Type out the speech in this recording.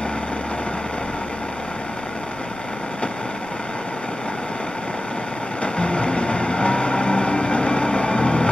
(no speech)